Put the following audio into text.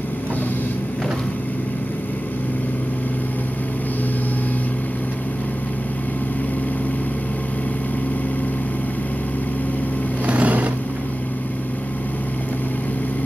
(no speech)